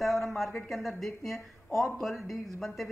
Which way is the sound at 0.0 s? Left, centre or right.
Centre.